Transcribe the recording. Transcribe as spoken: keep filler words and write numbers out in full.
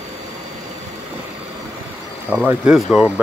I like this though.